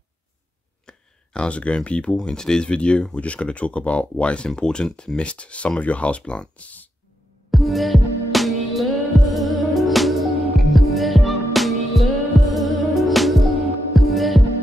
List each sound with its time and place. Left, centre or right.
0.8 s a sound: centre
2.1 s speech: centre; by 6.9 s left
7.5 s music: centre
13.9 s heart sounds: centre